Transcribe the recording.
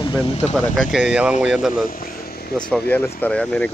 Venite para acá que ya van huyendo los fabiales para allá, miren.